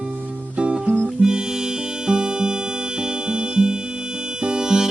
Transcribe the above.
(no speech)